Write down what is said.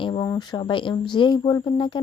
এবং সবাই যেই বলবেন না কেন।